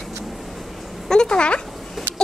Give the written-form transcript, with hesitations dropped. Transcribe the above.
¿Dónde está Lara?